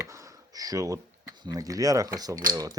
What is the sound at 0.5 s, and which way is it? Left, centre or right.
Speech, right.